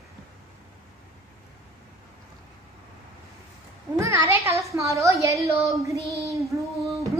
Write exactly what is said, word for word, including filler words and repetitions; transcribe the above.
இன்னும் நிறைய கலர்ஸ் மாறும். Yellow, green, blue.